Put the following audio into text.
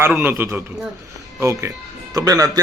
સારું નહોતું થતું. નહોતું. ઓકે, તો બેન અત્યારે.